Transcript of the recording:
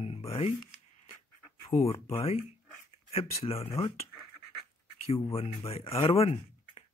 By 4 pi epsilon naught Q1 by R1.